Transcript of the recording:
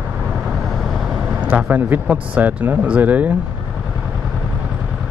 Tá fazendo 20.7, né? Zerei.